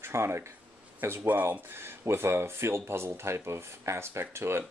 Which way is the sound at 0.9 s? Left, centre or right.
Right.